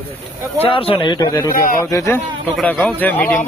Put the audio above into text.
478 રૂપિયા ભાવ થયો છે. ટુકડા ઘઉં છે, મીડિયમ.